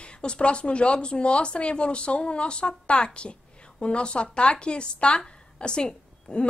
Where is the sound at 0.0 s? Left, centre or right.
Left.